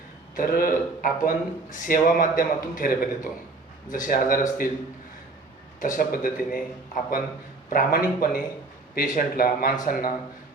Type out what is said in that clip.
तर आपण सेवा माध्यमातून थेरपी देतो. जसे आजार असतील तशा पद्धतीने आपण प्रामाणिकपणे पेशंटला, माणसांना.